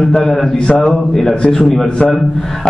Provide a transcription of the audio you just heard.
Está garantizado el acceso universal.